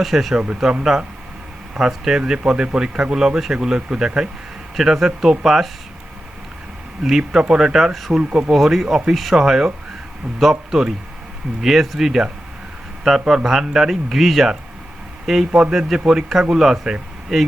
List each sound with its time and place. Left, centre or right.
0.0 s speech: centre
7.0 s speech: centre
8.2 s speech: right
8.5 s speech: centre